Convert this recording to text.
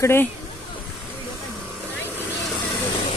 इकडे.